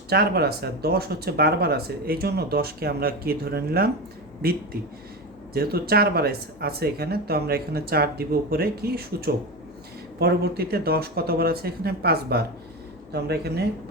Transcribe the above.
চারবার আছে আর 10 হচ্ছে বারবার আছে, এই জন্য 10কে আমরা কি ধরে নিলাম? ভিত্তি। যেহেতু চারবার আছে এখানে, তো আমরা এখানে 4 দিব উপরে কি সূচক। পরবর্তীতে 10 কতবার আছে এখানে? পাঁচবার, তো আমরা এখানে।